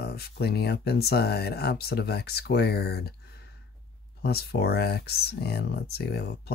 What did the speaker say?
Cleaning up inside, opposite of x squared plus 4x, and let's see, we have a